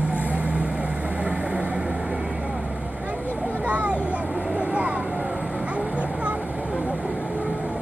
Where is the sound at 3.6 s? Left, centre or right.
Right.